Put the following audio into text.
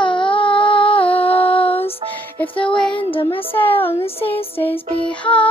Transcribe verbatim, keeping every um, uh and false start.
If the wind on my sail on the sea stays behind.